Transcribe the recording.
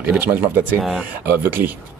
Rebic manchmal auf der 10, aber wirklich.